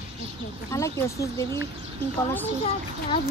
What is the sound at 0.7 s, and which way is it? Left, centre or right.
Speech, centre.